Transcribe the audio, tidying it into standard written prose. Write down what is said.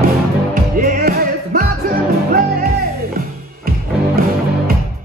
Yeah, it's my turn to play.